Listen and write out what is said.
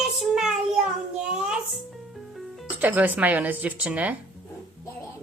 Jest majonez. Z czego jest majonez, dziewczyny? Nie wiem.